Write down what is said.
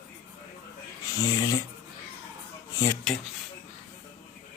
7, 8.